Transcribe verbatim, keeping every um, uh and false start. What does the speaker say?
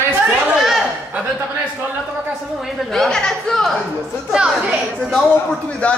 Na escola, a Dani tava na escola e ela tava caçando lenda já. Fica na sua. Você tá Não, gente. Você dá uma oportunidade.